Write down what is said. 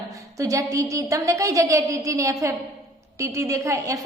તો જ્યાં ટીટી, તમને કઈ જગ્યાએ ટીટી ને F F TT દેખાય, એફ.